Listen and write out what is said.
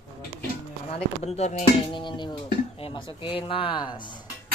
Nanti kebentur nih ininya nih, Bu. Masukin, Mas.